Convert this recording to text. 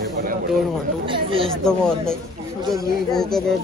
Don't want to waste the morning because we woke up at